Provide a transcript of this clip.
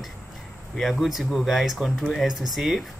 We are good to go, guys. Control S to save.